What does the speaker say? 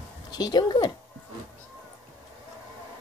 She's doing good.